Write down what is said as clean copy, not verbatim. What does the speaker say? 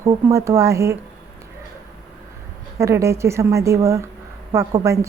खूप महत्त्व आहे. रेड्याची समाधी व वाकोबांची.